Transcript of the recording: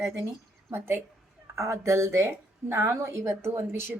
ಇದ್ದೀನಿ. ಮತ್ತು ಅದಲ್ಲದೆ ನಾನು ಇವತ್ತು ಒಂದು ವಿಷಯದ.